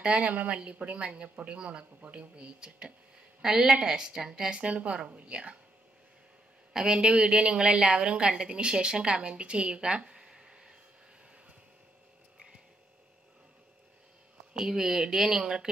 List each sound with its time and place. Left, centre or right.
0.0 s a woman's voice: centre
6.7 s a woman's voice: centre
14.5 s a woman's voice: centre